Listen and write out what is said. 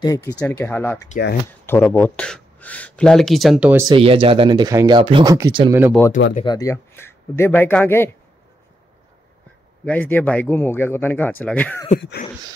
Kitchen के हालात क्या है थोड़ा बहुत। फिलहाल किचन तो वैसे ही है, ज़्यादा नहीं दिखाएंगे आप लोगों को। किचन मैंने बहुत बार दिखा दिया। देव भाई कहाँ गए गाइस? देव भाई गुम हो गया, पता नहीं कहाँ चला गया।